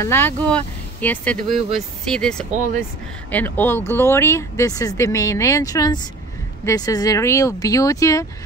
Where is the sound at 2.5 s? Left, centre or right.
Right.